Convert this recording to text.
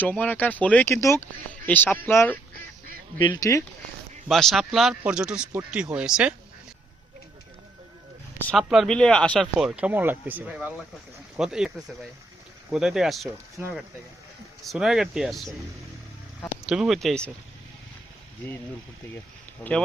জমা রাখার ফলে কিন্তু এই শাপলার বিলটি বা শাপলার পর্যটন স্পটটি হয়েছে। শাপলার বিলে আসার পর কেমন লাগতেছে? ভালো লাগতেছে। ভাই। কোথায় থেকে আসছো? চুনারুঘাট থেকে। চুনারুঘাট থেকে আসছো। তুমি কোথায় আইছো? জি, নূরপুর থেকে। কেমন?